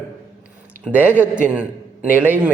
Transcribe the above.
தேகத்தின் நிலைமை.